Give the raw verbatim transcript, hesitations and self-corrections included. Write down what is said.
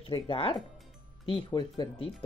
Fregar, dijo el cerdito.